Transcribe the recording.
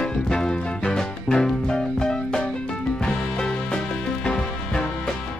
(no speech)